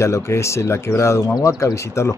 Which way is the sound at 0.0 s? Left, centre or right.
Left.